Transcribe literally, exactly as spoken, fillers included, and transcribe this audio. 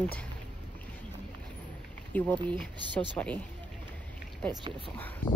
You will be so sweaty, but it's beautiful.